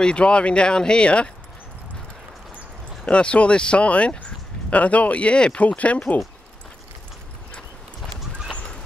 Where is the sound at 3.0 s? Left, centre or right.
Left.